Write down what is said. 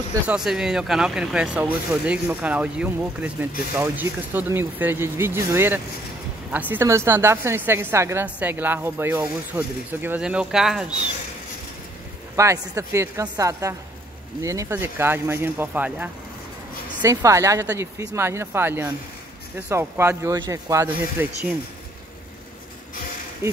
Pessoal, seja bem-vindo ao canal, quem não conhece Augusto Rodrigues, meu canal de humor, crescimento pessoal, dicas, todo domingo-feira, dia de vídeo de zoeira. Assista meu stand-up, se não me segue no Instagram, segue lá, @euAugustoRodrigues. Tô aqui fazer meu cardio. Pai, sexta-feira, tô cansado, tá? Não ia nem fazer cardio, imagina pra falhar. Sem falhar já tá difícil, imagina falhando. Pessoal, o quadro de hoje é quadro refletindo. E